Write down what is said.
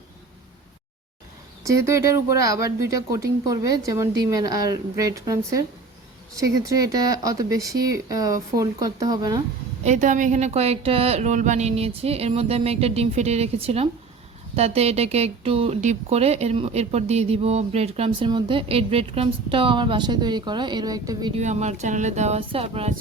যেহেতু এটার উপরে আবার দুইটা কোটিং পড়বে, যেমন ডিমের আর ব্রেড ক্রামসের, সেক্ষেত্রে এটা অত বেশি ফোল্ড করতে হবে না। এই তো আমি এখানে কয়েকটা রোল বানিয়ে নিয়েছি। এর মধ্যে আমি একটা ডিম ফেটে রেখেছিলাম, তাতে এটাকে একটু ডিপ করে এরপর দিয়ে দিব ব্রেড ক্রামসের মধ্যে। এই ব্রেড ক্রামসটাও আমার বাসায় তৈরি করা, এরও একটা ভিডিও আমার চ্যানেলে দেওয়া আছে, আপনারা।